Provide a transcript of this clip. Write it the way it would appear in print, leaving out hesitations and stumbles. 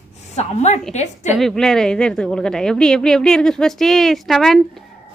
செம்ம டேஸ்ட். தம்பி பிள்ளையார் இதை எடுத்து கொடுக்கட்டா. எப்படி எப்படி எப்படி இருக்குது ஃபஸ்ட்டு ஸ்டவன்?